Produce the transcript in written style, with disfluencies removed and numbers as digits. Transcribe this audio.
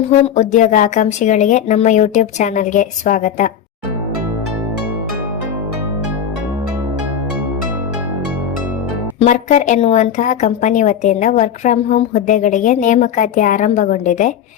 Home ಉದ್ಯೋಗ ಆಕಾಂಕ್ಷಿಗಳಿಗೆ ನಮ್ಮ YouTube ಚಾನಲ್ಗೆ ಸ್ವಾಗತ. ಮರ್ಕರ್ ಎನ್ನುವಂತಹ ಕಂಪನಿ ವತಿಯಿಂದ work from home ಹುದ್ದೆಗಳಿಗೆ ನೇಮಕಾತಿ ಆರಂಭಗೊಂಡಿದೆ.